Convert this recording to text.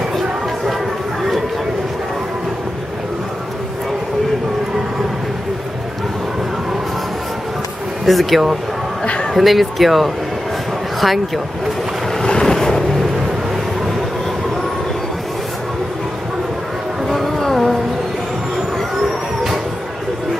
This is Gyo. His name is Gyo. Han Gyo.